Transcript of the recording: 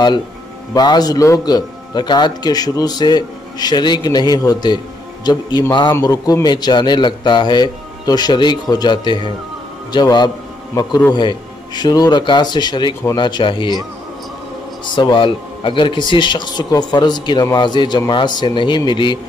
बाज़ लोग रकात के शुरू से शरीक नहीं होते, जब इमाम रुकू में जाने लगता है तो शरीक हो जाते हैं। जवाब, मकरूह है, शुरू रकात से शरीक होना चाहिए। सवाल, अगर किसी शख्स को फ़र्ज़ की नमाज़ जमात से नहीं मिली।